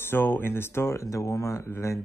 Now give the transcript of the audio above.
So in the store, the woman lent.